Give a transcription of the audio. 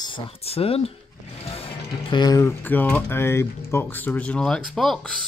Saturn. Up here we've got a boxed original Xbox.